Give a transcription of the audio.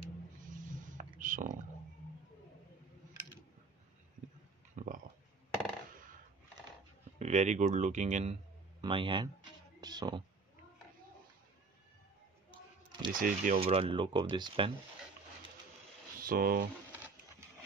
So wow, very good looking in my hand. So this is the overall look of this pen. So.